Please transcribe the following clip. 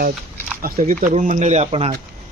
सगळी तरुण मंडळी आपण आहात.